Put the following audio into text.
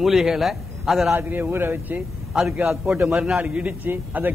மூலிகைகளை அதை ராத்திரியே ஊற வச்சு அதுக்கு அது போட்டு மறுநாள் இடிச்சு அதை.